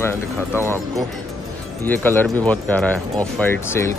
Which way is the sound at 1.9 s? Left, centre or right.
Centre.